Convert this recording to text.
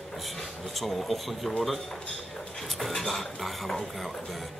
Dus dat zal een ochtendje worden. Daar gaan we ook naar de